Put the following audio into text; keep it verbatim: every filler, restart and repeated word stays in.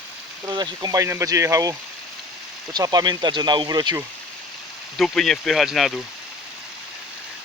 Teraz jak się kombajnem będzie jechało, to trzeba pamiętać, że na uwrociu dupy nie wpychać na dół.